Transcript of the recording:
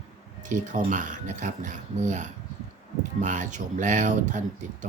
ที่เข้ามานะครับนะเมื่อ มาชมแล้วท่านติดต่อ